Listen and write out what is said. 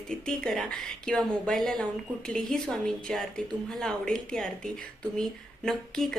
ती करा किंवा मोबाईलला लावून कुठलीही स्वामींची आरती, तुम्हाला आवडेल ती आरती तुम्ही नक्की करा.